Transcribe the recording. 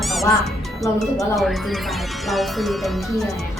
แต่ว่าเรารู้สึกว่าเราจริงใจเราฟรีเต็มที่อะไรค่ะ